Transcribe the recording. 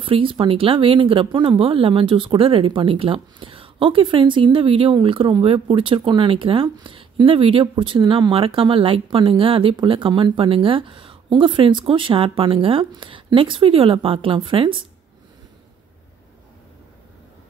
Freeze பண்ணிக்கலாம். வேணுங்கிறப்போ நம்ம lemon juice கூட ரெடி பண்ணிக்கலாம். ஓகே ஃப்ரெண்ட்ஸ், இந்த வீடியோ உங்களுக்கு ரொம்பவே பிடிச்சிருக்கும்னு நினைக்கிறேன். இந்த வீடியோ பிடிச்சிருந்துன்னா மறக்காமல் லைக் பண்ணுங்கள், அதே போல் கமெண்ட் பண்ணுங்கள், உங்கள் ஃப்ரெண்ட்ஸ்க்கும் ஷேர் பண்ணுங்கள். நெக்ஸ்ட் வீடியோவில் பார்க்கலாம் ஃப்ரெண்ட்ஸ்.